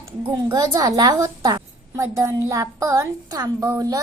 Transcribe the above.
गुंग झाला होता. मदनला पण थांबवलं.